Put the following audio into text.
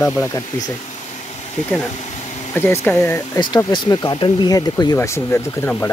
बड़ा बड़ा cut piece है, ठीक है ना। अच्छा, इसका स्टफ इसमें कॉटन भी है। देखो ये वॉशिंग तो कितना बड़ा।